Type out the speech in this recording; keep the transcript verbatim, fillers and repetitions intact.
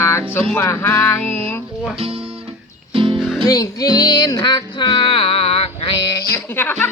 กสมมาหัง นี่กินหักหักไอ้